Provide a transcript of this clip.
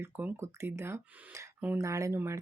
ಹೇಳ್ಕೊಂಡು ಕೂತಿದ್ದ. ಹ್ಞೂ, ನಾಳೆನೂ.